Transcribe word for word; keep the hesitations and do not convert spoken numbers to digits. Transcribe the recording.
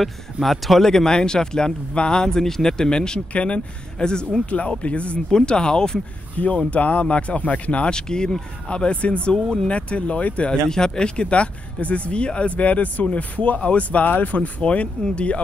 Man hat tolle Gemeinschaft, lernt wahnsinnig nette Menschen kennen. Es ist unglaublich, es ist ein bunter Haufen. Hier und da mag es auch mal Knatsch geben, aber es sind so nette Leute. Also Ja. ich habe echt gedacht, das ist wie, als wäre das so eine Vorauswahl von Freunden, die